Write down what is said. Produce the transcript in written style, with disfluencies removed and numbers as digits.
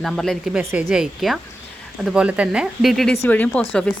നമ്പറിൽ എനിക്ക് മെസ്സേജ് അയയ്ക്കുക. അതുപോലെ തന്നെ DTDC വഴിയും പോസ്റ്റ് ഓഫീസ്.